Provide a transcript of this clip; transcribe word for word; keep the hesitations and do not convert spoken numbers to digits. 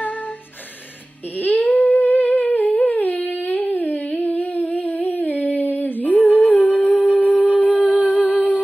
Is you.